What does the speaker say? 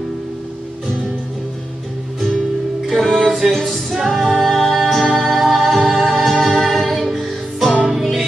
'Cause it's time for me.